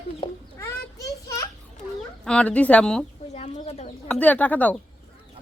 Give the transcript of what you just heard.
আমার দিছে আম্মু। আব্দুল, টাকা দাও।